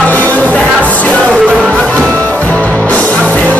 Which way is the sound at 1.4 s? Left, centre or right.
Centre.